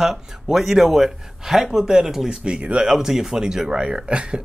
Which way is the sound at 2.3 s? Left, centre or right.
Centre.